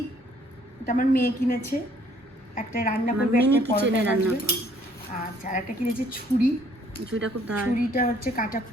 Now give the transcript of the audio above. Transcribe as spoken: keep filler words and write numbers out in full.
এটা আমার মেয়ে কিনেছে, একটা রান্না করবে, একটা পরোটা রান্না করবে। আচ্ছা, আর একটা কিনেছে ছুরি। ছুরিটা খুব ধার। ছুরিটা হচ্ছে কাঁচা।